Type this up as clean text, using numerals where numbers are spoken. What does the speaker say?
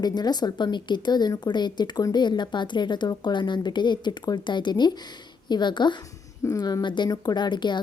ಸ್ವಲ್ಪ ಮಿಕ್ಕಿತ್ತು, ಅದನ್ನು ಕೂಡ ಎತ್ತಿಟ್ಕೊಂಡು ಎಲ್ಲ ಪಾತ್ರೆ ಎಲ್ಲ ತೊಳ್ಕೊಳ್ಳೋಣ ಅಂದ್ಬಿಟ್ಟಿದೆ, ಎತ್ತಿಟ್ಕೊಳ್ತಾ ಇದ್ದೀನಿ. ಇವಾಗ ಮಧ್ಯಾಹ್ನಕ್ಕೆ ಕೂಡ ಅಡುಗೆ.